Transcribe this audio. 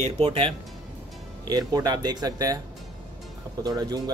Airport है, airport आप देख सकते हैं, आपको थोड़ा जूम।